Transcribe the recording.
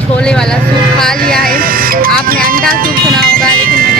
छोले वाला सूप खा लिया है। आपने अंडा सूप सुना होगा, लेकिन मैंने।